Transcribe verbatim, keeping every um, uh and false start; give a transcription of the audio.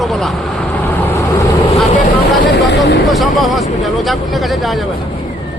বলা। সাপে কামড়ালে যত দ্রুত সম্ভব হসপিটাল, ওঝাগুনের কাছে যাওয়া যাবে না।